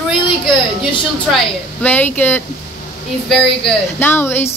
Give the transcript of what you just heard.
Really good. You should try it. Very good. It's very good. Now it's.